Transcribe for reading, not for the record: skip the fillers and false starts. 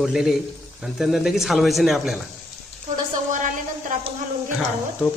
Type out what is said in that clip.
सोडलेले आणि त्यांना लगेच हलवायचं नाही आपल्याला. थोडंसं वर आल्यानंतर आपण हलवून घेणार आहोत. तो.